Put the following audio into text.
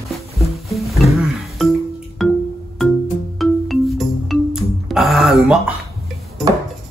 あー、うまっ。